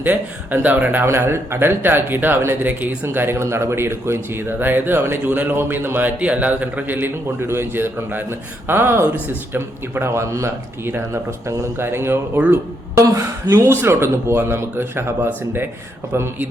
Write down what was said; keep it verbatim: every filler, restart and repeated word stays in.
എന്താ പറയണ്ടേ, അവനെ അഡൽട്ട് ആക്കിയിട്ട് അവനെതിരെ കേസും കാര്യങ്ങളും നടപടിയെടുക്കുകയും ചെയ്ത്, അതായത് അവനെ ജൂനിയർ ഹോമിൽ നിന്ന് മാറ്റി അല്ലാതെ സെൻട്രൽ ജയിലിലും കൊണ്ടിടുകയും ചെയ്തിട്ടുണ്ടായിരുന്നു. ആ ഒരു സിസ്റ്റം ഇവിടെ വന്നാൽ തീരാവുന്ന പ്രശ്നങ്ങളും കാര്യങ്ങളും ഉള്ളൂ. അപ്പം ന്യൂസിലോട്ടൊന്ന് പോവാം നമുക്ക് ഷഹബാസിന്റെ. അപ്പം.